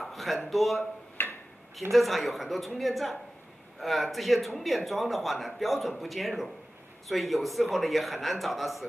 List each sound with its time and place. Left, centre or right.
0.0 s a sound: centre
0.5 s a man's voice: centre
1.2 s tick-tock: left
1.8 s a man's voice: centre